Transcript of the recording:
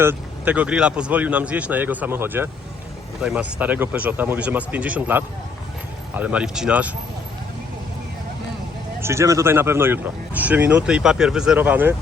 Tego grilla pozwolił nam zjeść na jego samochodzie. Tutaj ma starego Peugeota, mówi, że ma z 50 lat, ale ma wcinasz. Przyjdziemy tutaj na pewno jutro. 3 minuty i papier wyzerowany.